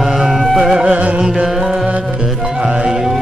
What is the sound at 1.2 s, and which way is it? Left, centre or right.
Speech, centre.